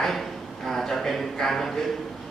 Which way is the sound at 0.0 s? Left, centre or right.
Centre.